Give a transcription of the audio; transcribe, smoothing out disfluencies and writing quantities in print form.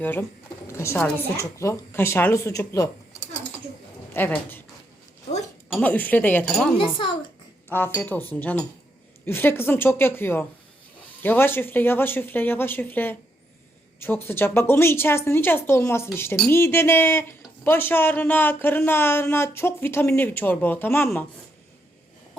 Diyorum. Kaşarlı sucuklu. Kaşarlı sucuklu. Ha, sucuklu. Evet. Oy. Ama üfle de ye, tamam mı? Eline sağlık. Afiyet olsun canım. Üfle kızım, çok yakıyor. Yavaş üfle, yavaş üfle, yavaş üfle. Çok sıcak. Bak onu içersin hiç hasta olmazsın işte. Midene, baş ağrına, karın ağrına çok vitaminli bir çorba o, tamam mı?